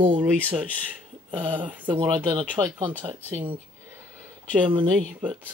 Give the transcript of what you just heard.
More research than what I'd done. I tried contacting Germany, but